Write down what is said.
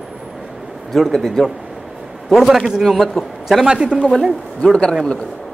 जोड़ करते जोड़ तोड़ कर रखे उम्मत को, शर्म आती तुमको बोले जोड़ कर रहे हैं हम लोग।